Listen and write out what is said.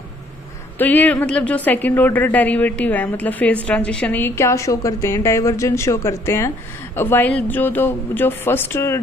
तो ये मतलब जो second order derivative है, मतलब फेज ट्रांजिशन है, ये क्या शो करते हैं? डाइवर्जेंस शो करते हैं। वाइल जो फर्स्ट